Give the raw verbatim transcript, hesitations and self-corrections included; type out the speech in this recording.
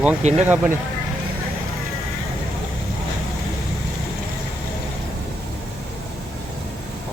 ของกินนะครับวันนี้